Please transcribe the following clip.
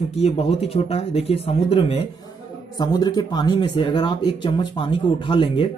क्योंकि ये बहुत ही छोटा है। देखिए समुद्र के पानी में से अगर आप एक चम्मच पानी को उठा लेंगे।